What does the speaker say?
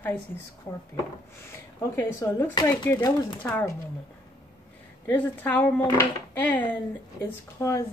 Pisces, Scorpio. Okay, so it looks like here there was a tower moment. There's a tower moment, and it's causing.